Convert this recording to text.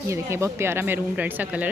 ये देखें बहुत प्यारा मैरून रेड सा कलर।